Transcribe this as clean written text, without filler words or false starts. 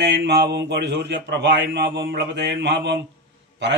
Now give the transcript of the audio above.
மாவோம் கோடி சூரிய பிரபாயன் மாவோம் இளபதேன் மாவோம்.